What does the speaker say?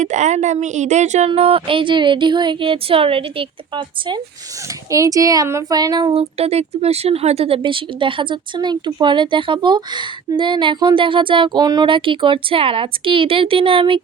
And আমি ঈদের জন্য এই যে রেডি হয়ে গিয়েছে অলরেডি, দেখতে পাচ্ছেন। এই যে আমার ফাইনাল লুকটা দেখতে পাচ্ছেন, হয়তো বেশি দেখা যাচ্ছে না, একটু পরে দেখাবো। দেন এখন দেখা যাক অন্যরা কি করছে। আর আজকে ঈদের দিনে আমি